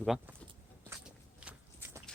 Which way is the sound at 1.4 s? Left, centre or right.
Centre.